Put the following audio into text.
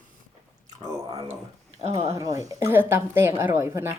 โอ้อร่อย อ๋ออร่อย ตำแตงอร่อยพะนะ